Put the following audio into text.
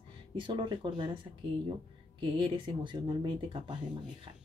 y solo recordarás aquello que eres emocionalmente capaz de manejar.